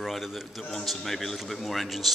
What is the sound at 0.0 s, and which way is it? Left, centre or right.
A man's voice, centre.